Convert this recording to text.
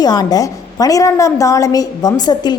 ஆண்ட 12ஆம் தாலமி வம்சத்தில்.